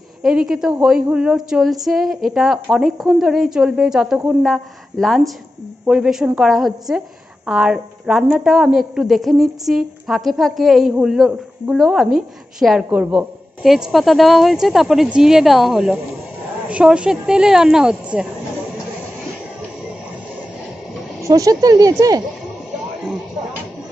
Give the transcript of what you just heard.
এদিকে তো হই হুল্লোড় চলছে, এটা অনেকক্ষণ ধরেই চলবে যতক্ষণ না লাঞ্চ পরিবেশন করা হচ্ছে। আর রান্নাটাও আমি একটু দেখে নিচ্ছি, ফাঁকে ফাঁকে এই হুল্লোড়গুলো আমি শেয়ার করব। তেজপাতা দেওয়া হয়েছে, তারপরে জিরে দেওয়া হলো। সর্ষের তেলে রান্না হচ্ছে। সর্ষের তেল দিয়েছে।